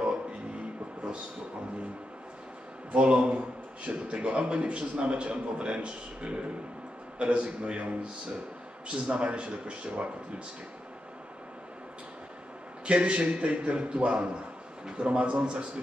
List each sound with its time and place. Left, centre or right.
0.0 s a sound: right
2.9 s a man's voice: right
8.8 s a man's voice: right
12.8 s a man's voice: right